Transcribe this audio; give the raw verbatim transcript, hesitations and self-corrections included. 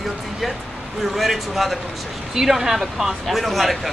D O T yet. We're ready to have the conversation. So you don't have a cost estimate? We don't have a cost.